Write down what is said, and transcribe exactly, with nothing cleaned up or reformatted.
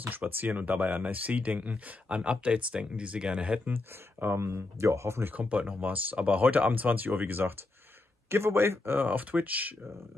Spazieren und dabei an I C denken, an Updates denken, die sie gerne hätten. Ähm, ja, hoffentlich kommt bald noch was. Aber heute Abend zwanzig Uhr, wie gesagt, Giveaway äh, auf Twitch. Äh,